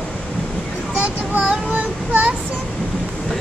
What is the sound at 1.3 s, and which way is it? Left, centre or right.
Child singing, right.